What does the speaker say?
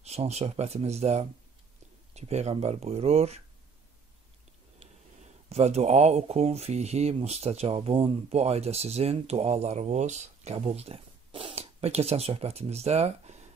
Son söhbətimizdə ki, Peyğəmbər buyurur: və duaukum fihi mustəcabun. Bu ayda sizin dualarınız qəbuldur. Və keçən söhbətimizdə